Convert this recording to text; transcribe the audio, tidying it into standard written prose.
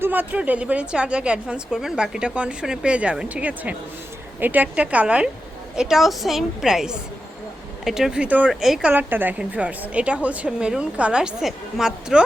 শুধুমাত্র delivery charge আগে advance করবেন, বাকিটা কন্ডিশনে পেয়ে যাবেন, ঠিক আছে? এটা একটা কালার, এটাও সেম প্রাইস। এটার ভিতর এই কালারটা দেখেন ভিউয়ার্স, এটা হচ্ছে মেরুন কালার, মাত্র।